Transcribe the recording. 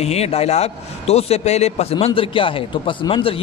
हैं डायलॉग, तो उससे पहले पस मंज़र क्या है? तो पस मंज़र।